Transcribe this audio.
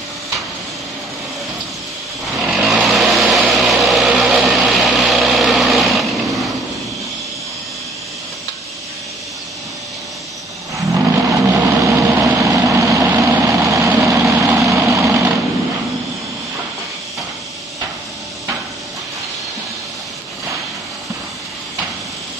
(no speech)